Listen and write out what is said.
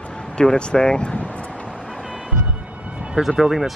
Doing its thing. There's a building that's